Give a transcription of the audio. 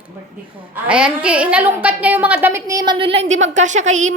Birthday ko. Ayan, hinalungkat niya yung mga damit ni Emmanuel na hindi magkasya kay.